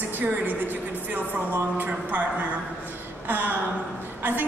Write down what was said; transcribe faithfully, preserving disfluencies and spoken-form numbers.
Security that you can feel for a long-term partner. Um, I think.